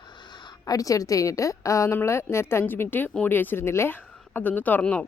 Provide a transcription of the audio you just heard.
അടിച്ചെടുത്ത് കഴിഞ്ഞിട്ട് നമ്മൾ നേരത്തെ 5 മിനിറ്റ് മൂടി വെച്ചിരുന്നില്ലേ, അതൊന്ന് തുറന്ന് നോക്കാം.